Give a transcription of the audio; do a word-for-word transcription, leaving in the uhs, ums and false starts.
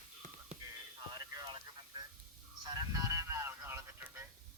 Okay, ആരൊക്കെ അളക്കുന്നുണ്ട്? സരൺ നാരായണ അള- അളന്നിട്ടുണ്ട്.